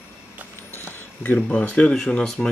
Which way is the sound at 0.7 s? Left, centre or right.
Left.